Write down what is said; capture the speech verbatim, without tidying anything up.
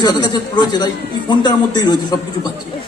তাদের কাছে রয়েছে, তাই এই ফোনটার মধ্যেই রয়েছে, সবকিছু পাচ্ছি।